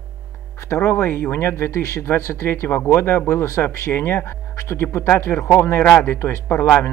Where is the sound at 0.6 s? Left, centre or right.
Left.